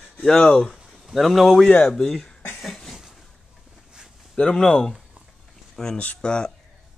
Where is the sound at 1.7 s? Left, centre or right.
Centre.